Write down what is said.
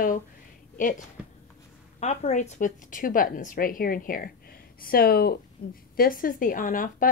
So it operates with two buttons right here and here. So this is the on-off button.